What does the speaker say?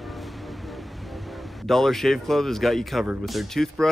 Dollar Shave Club has got you covered with their toothbrush.